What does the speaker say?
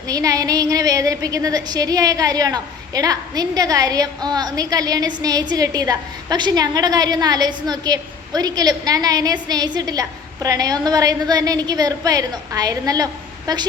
നീ നയനെ ഇങ്ങനെ വേദനിപ്പിക്കുന്നത് ശരിയായ കാര്യമാണോ? എടാ, നിന്റെ കാര്യം നീ കല്യാണി സ്നേഹിച്ച് കെട്ടിയതാ. പക്ഷെ ഞങ്ങളുടെ കാര്യം ഒന്ന് ആലോചിച്ച് നോക്കിയേ. ഒരിക്കലും ഞാൻ നയനെ സ്നേഹിച്ചിട്ടില്ല. പ്രണയം എന്ന് പറയുന്നത് തന്നെ എനിക്ക് വെറുപ്പായിരുന്നു, ആയിരുന്നല്ലോ. പക്ഷെ.